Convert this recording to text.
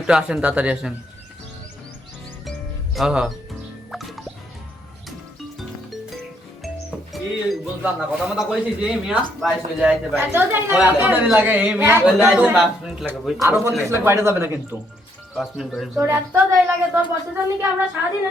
একটু আসেন, তাড়াতাড়ি আসেন। হ্যাঁ হ্যাঁ। কি বুঝলাম না, কথা মতো কইছিস এই মিয়া? ভাই চলে আইছে ভাই। এত দেরি ওই এত দেরি লাগে এই মিয়া? চলে আইছে, 5 মিনিট লাগে। আরো 50 লাখ বাইরে যাবে না কিন্তু। 5 মিনিট ধরেন। তোর এত দেরি লাগে, তোর বসে জন্য কি আমরা সারাদিন।